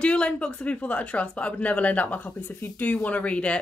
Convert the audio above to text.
I do lend books to people that I trust, but I would never lend out my copy, so if you do want to read it,